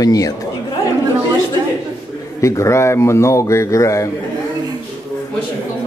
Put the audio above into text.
Нет. Играем, много играем. Очень плохо.